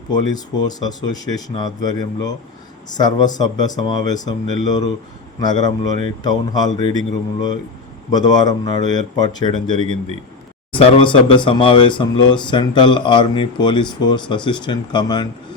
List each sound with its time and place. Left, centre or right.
0.1 s speech: centre
8.1 s speech: centre